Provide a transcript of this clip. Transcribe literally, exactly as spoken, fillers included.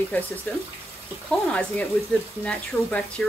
Ecosystem. We're colonizing it with the natural bacteria.